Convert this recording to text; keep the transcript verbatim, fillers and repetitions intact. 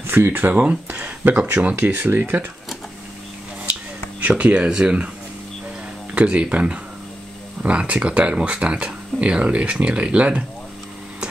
Fűtve van. Bekapcsolom a készüléket, és a kijelzőn középen látszik a termosztát jelölésnél egy el é dé.